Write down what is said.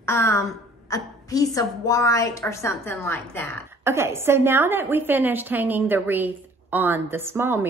a piece of white or something like that. Okay, so now that we finished hanging the wreath on the small